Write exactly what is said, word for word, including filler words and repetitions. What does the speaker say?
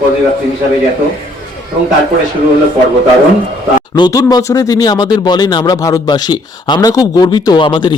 পদযাত্রী হিসাবে যেত এবং তারপরে শুরু হলো পর্বতারোহণ। নতুন বছরে তিনি আমাদের বলেন, আমরা ভারতবাসী, আমরা খুব গর্বিত আমাদের।